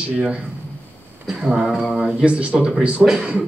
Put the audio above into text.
Если что-то происходит,